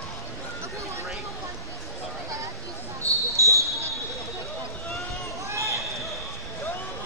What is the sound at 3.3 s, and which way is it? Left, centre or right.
Basketball bounce, right.